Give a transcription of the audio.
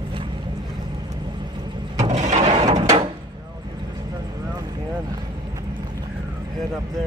Now I'll get this turned around again. Head up there.